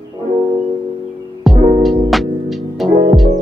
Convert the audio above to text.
(no speech)